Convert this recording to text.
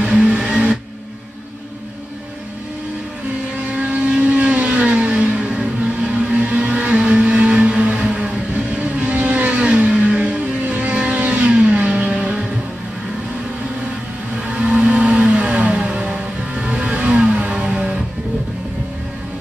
(no speech)